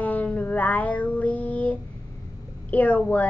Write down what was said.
And Riley Earwood.